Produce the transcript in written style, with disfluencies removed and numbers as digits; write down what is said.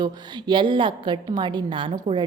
ಎಲ್ಲ ಕಟ್ ಮಾಡಿ ನಾನು ಕೂಡ.